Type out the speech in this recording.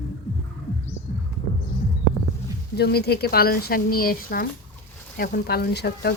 জমি থেকে পালং শাক নিয়ে আসলাম, এখন পালং শাকটাও।